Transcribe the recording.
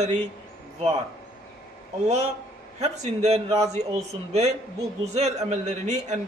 Var. Allah hepsinden razı olsun ve bu güzel amellerini en